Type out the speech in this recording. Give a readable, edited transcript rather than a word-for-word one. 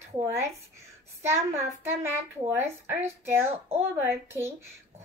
Some of the meteors are still orbiting.